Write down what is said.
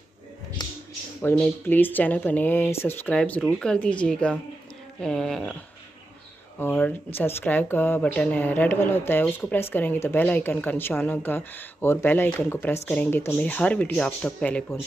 और मैं please channel पर नए सब्सक्राइब ज़रूर कर दीजिएगा। और सब्सक्राइब का बटन है रेड वाला होता है, उसको प्रेस करेंगे तो बेल आइकन का निशान होगा और बेल आइकन को प्रेस करेंगे तो मेरी हर वीडियो आप तक पहले पहुंच।